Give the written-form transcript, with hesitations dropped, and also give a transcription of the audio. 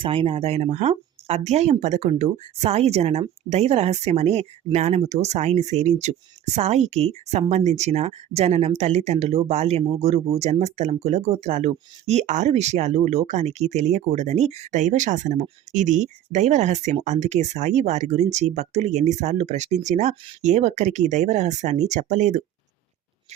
సాయినాథాయ నమః. అధ్యాయం 11. సాయి జననం దైవ రహస్యమనే జ్ఞానముతో సాయిని సేవించు. సాయికి సంబంధించిన జననం, తల్లిదండ్రులు, బాల్యము, గురువు, జన్మస్థలం, కులగోత్రాలు ఈ 6 విషయాలు లోకానికి తెలియకూడదని దైవశాసనము. ఇది దైవ రహస్యము. అందుకే సాయి వారి గురించి భక్తులు ఎన్నిసార్లు ప్రశ్నించినా ఏ ఒక్కరికి దైవ రహస్యాన్ని చెప్పలేదు.